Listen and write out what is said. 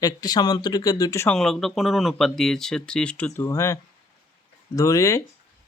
একটি সামান্তরিকের দুটি সংলগ্ন কোণের অনুপাত দিয়েছে 3:2। হ্যাঁ, ধরে।